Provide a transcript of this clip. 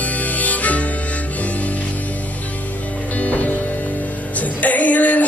Ain't it?